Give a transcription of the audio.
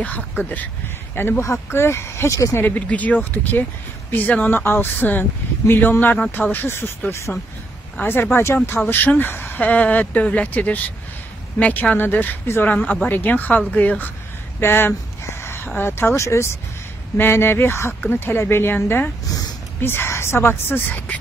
Haqqıdır. Yəni bu haqqı heç kəsin elə bir gücü yoxdur ki, bizdən onu alsın, milyonlarla Talışı sustursun. Azərbaycan Talışın dövlətidir, məkanıdır. Biz oranın aborigen xalqıyıq və Talış öz mənəvi haqqını tələb eləyəndə biz savadsız.